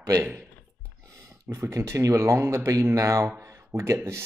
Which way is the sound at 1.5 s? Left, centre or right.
Right.